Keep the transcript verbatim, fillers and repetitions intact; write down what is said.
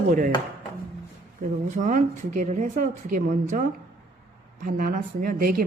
버려요. 그래서 우선 두 개를 해서 두 개 먼저 반 나눴으면 네 개.